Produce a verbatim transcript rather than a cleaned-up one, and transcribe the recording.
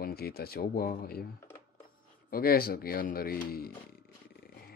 Kita coba ya. Oke, sekian dari.